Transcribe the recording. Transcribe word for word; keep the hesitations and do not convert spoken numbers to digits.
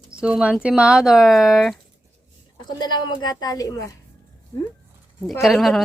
Suman si mother. Ako na lang ang magtatali, ma. Hindi ka rin marunong.